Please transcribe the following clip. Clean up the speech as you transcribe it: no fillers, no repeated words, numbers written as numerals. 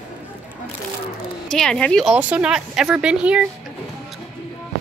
Dan, have you also not ever been here?